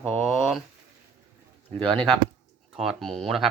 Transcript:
ผม เหลือนี่ครับ ทอดหมูนะครับ